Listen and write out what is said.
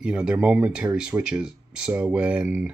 You know, they're momentary switches. So when